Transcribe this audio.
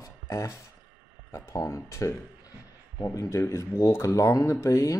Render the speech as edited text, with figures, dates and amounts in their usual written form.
F upon 2. What we can do is walk along the beam.